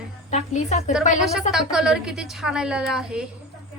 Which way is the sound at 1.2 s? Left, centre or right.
Centre.